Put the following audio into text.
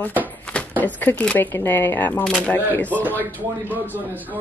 It's cookie baking day at Mama Becky's. Put like $20 on this car.